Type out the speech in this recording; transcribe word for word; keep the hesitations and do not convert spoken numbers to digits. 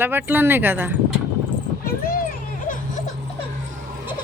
బట్టలు ఉన్నాయి కదా.